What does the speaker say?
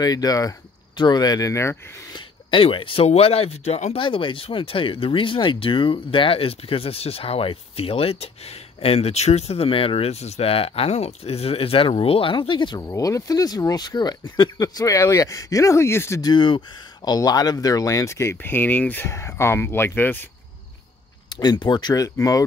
I'd throw that in there. Anyway, so what I've done, oh, by the way, I just want to tell you, the reason I do that is because that's just how I feel it. And the truth of the matter is that I don't, is that a rule? I don't think it's a rule. And if it is a rule, screw it. That's the way I look at it. You know who used to do a lot of their landscape paintings like this in portrait mode?